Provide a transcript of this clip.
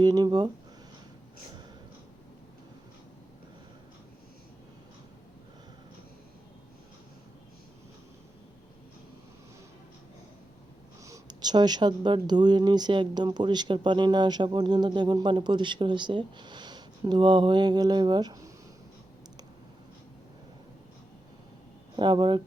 নিব। 6-7 বার ধুয়ে নিয়েছি, একদম পরিষ্কার পানি না আসা পর্যন্ত। দেখুন পানি পরিষ্কার হয়েছে, ধোয়া হয়ে গেল। এবার আবার।